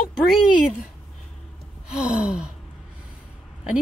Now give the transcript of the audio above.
Breathe.